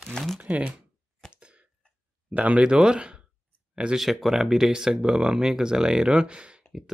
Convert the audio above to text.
Oké. Dumbledore. Ez is egy korábbi részekből van még az elejéről. Itt.